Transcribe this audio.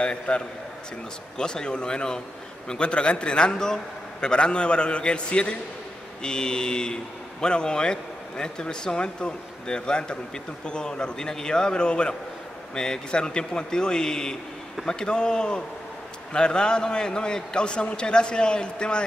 Debe estar haciendo sus cosas. Yo por lo menos me encuentro acá entrenando, preparándome para lo que es el 7. Y bueno, como ves, en este preciso momento, de verdad interrumpiste un poco la rutina que llevaba, pero bueno, me quise dar un tiempo contigo y más que todo, la verdad no me causa mucha gracia el tema.